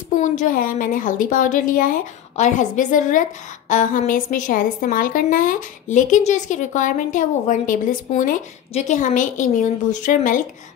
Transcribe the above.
Spoon जो है मैंने हल्दी पाउडर लिया है और हस्ब ज़रूरत हमें इसमें शहद इस्तेमाल करना है, लेकिन जो इसकी रिक्वायरमेंट है वो 1 टेबल स्पून है, जो कि हमें immune booster milk.